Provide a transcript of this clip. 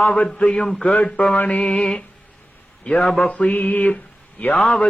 யாவற்றையும் கேட்பவனே. யா பஸீர், யாவற்றையும்.